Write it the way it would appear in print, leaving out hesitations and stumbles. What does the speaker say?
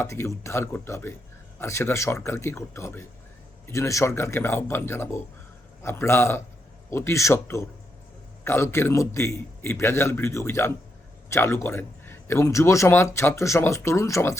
জাতিকে উদ্ধার করতে হবে, আর সেটা সরকারকেই করতে হবে। এই জন্য সরকারকে আমি আহ্বান জানাবো, আপনারা অতি সত্বর কালকের মধ্যেই এই ভেজাল বিরোধী অভিযান চালু করেন এবং যুব সমাজ, ছাত্র সমাজ, তরুণ সমাজ।